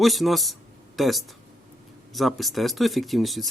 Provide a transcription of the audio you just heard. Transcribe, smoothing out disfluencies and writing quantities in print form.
Ось у нас тест. Запис тесту ефективності.